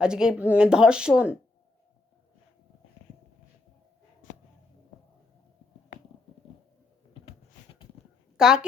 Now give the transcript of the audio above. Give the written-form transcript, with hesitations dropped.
আজকে ধর্ষণ। কাকে?